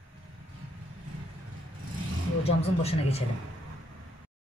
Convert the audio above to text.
Ocağımızın başına geçelim.